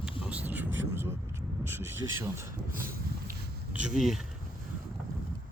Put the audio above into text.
Ostrość musimy złapać. 60. Drzwi.